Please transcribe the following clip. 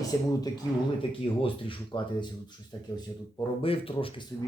Я буду такі угли, такі гострі шукати. Ось тут щось таке, ось я тут поробив трошки собі.